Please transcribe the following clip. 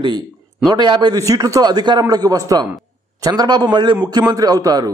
155 సీట్లతో అధికారంలోకి వస్తాం. చంద్రబాబు మళ్లీ ముఖ్యమంత్రి అవుతారు.